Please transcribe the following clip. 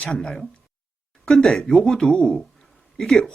않나요? 근데 요거도 이게.